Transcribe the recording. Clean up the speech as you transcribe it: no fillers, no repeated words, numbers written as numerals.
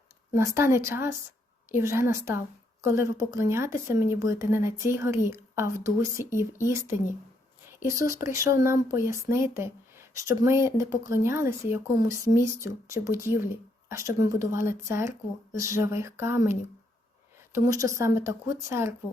Настане час, і вже настав, коли ви поклонятися мені будете не на цій горі, а в дусі і в істині. Ісус прийшов нам пояснити, щоб ми не поклонялися якомусь місцю чи будівлі, а щоб ми будували церкву з живих каменів. Тому що саме таку церкву